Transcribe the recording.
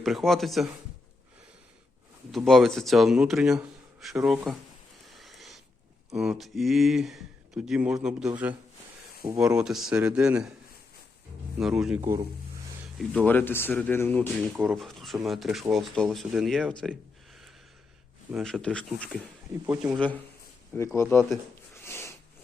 Прихватиться, додається ця внутрішня широка. От, і тоді можна буде вже обварувати з середини наружній короб. І доварити з середини внутрішній короб. Тут ще в мене три шва осталось, один є оцей. У мене ще три штучки. І потім вже викладати.